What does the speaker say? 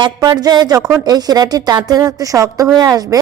এক পর্যায়ে যখন এই শিরাটি টানতে টানতে শক্ত হয়ে আসবে,